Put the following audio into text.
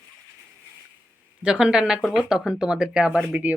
যখন রান্না করব তখন তোমাদেরকে আবার ভিডিও।